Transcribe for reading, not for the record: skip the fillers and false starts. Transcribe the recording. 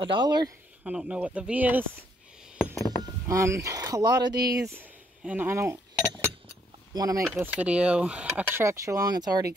a dollar. I don't know what the V is. A lot of these, and I don't want to make this video extra, extra long. It's already